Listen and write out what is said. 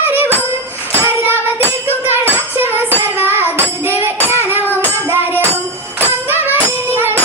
പരിതാപം തീർക്കും കടാക്ഷവും സർവ ഗുരുദേവ ജ്ഞാനവും ഔദാര്യവും. അങ്കമാലി നിങ്ങൾ.